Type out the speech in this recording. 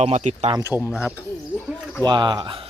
เรามาติดตามชมนะครับ ว่า